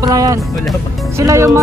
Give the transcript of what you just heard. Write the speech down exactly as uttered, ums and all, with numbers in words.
Brian. Wala pa. Sila yung